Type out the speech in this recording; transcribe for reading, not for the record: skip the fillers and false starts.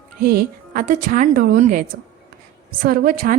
हे आता छान ढवळून घ्यायचं. सर्व छान.